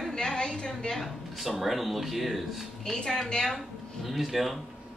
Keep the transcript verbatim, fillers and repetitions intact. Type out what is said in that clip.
Turn him down. How you turn him down? Some random little kids. Can you turn him down? Mm-hmm, he's down.